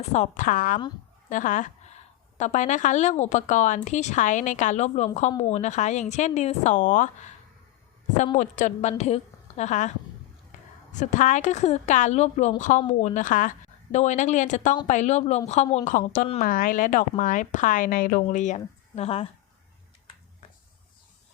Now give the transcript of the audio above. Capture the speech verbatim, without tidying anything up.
สอบถามนะคะ ต่อไปนะคะเรื่องอุปกรณ์ที่ใช้ในการรวบรวมข้อมูลนะคะ อย่างเช่นดินสอ สมุดจดบันทึกนะคะ สุดท้ายก็คือการรวบรวมข้อมูลนะคะ โดยนักเรียนจะต้องไปรวบรวมข้อมูลของต้นไม้และดอกไม้ภายในโรงเรียนนะคะ